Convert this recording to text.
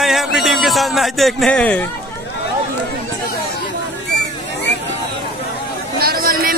आए हैं अपनी टीम के साथ मैच देखने।